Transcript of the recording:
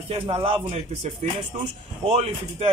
Αρχές να λάβουν τις ευθύνες τους, όλοι οι φοιτητές.